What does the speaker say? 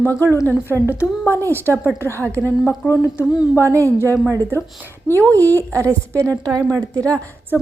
ಮಗಳು, ನನ್ನ ಫ್ರೆಂಡು ತುಂಬಾ ಇಷ್ಟಪಟ್ಟರು. ಹಾಗೆ ನನ್ನ ಮಕ್ಕಳು ತುಂಬಾ ಎಂಜಾಯ್ ಮಾಡಿದರು. ನೀವು ಈ ರೆಸಿಪಿಯನ್ನು ಟ್ರೈ ಮಾಡ್ತೀರಾ? ಸೊ.